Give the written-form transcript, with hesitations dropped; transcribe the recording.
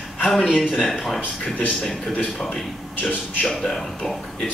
How many internet pipes could this puppy just shut down and block? It's